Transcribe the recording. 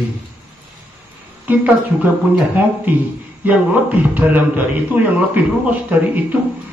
Kita juga punya hati yang lebih dalam dari itu, yang lebih luas dari itu.